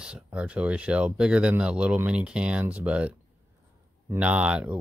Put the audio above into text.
Artillery shell, bigger than the little mini cans, but not.